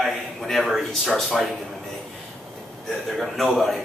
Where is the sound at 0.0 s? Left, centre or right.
Centre.